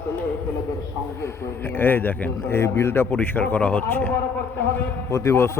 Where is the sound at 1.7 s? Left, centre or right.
Left.